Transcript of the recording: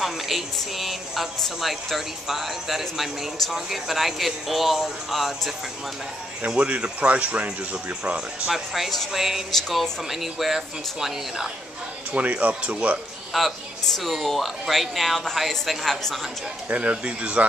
From 18 up to like 35, that is my main target, but I get all different women. And what are the price ranges of your products? My price range go from anywhere from 20 and up. 20 up to what? Up to, right now, the highest thing I have is 100. And are these designed